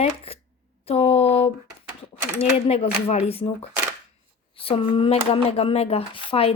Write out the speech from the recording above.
To nie jednego zwali z nóg. Są mega, mega, mega fajne.